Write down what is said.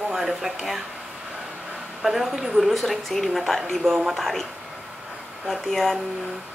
Nggak ada fleknya. Padahal aku juga dulu sering sih di bawah matahari latihan.